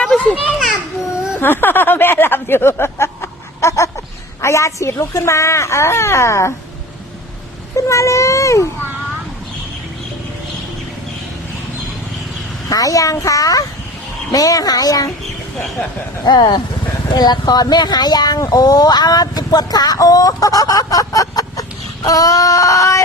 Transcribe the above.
ไปสิ แม่หลับอยู่ แม่หลับอยู่ เอายาฉีดลุกขึ้นมา เออ ขึ้นมาเลย หายยังคะ แม่หายยัง เออเล่นละครแม่หายยัง โอ้เอามาปวดขาโอ้ โอ้ย